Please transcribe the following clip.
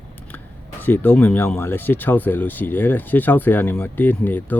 ရှေ့3ပင်မြောက်မှာလည်း860လို့ရှိတယ်တဲ့။860ကနေမှ1 2 3